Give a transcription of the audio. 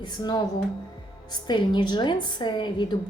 І знову стильні джинси від